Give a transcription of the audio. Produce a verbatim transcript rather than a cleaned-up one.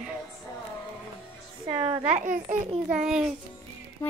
So that is it, you guys.